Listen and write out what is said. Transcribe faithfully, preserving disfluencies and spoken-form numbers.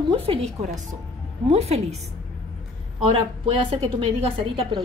Muy feliz, corazón, muy feliz. Ahora, puede ser que tú me digas, Sarita, pero